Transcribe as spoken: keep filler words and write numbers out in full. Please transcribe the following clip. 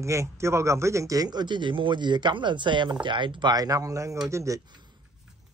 Ngàn chưa bao gồm phí vận chuyển. Cô chú anh chị mua gì cắm lên xe mình chạy vài năm nữa cô chú anh chị.